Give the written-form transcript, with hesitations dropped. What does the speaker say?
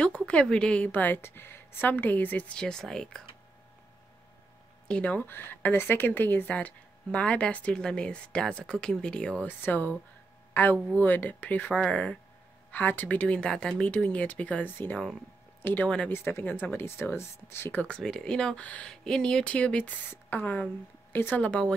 Do cook every day, but some days it's just like, you know. And the second thing is that my bestie Lemis does a cooking video, so I would prefer her to be doing that than me doing it, because, you know, you don't want to be stepping on somebody's toes. She cooks video, you know. In YouTube, it's all about what